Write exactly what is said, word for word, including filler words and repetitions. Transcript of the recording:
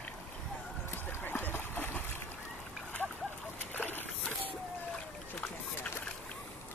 There's it right there. Which I can't get.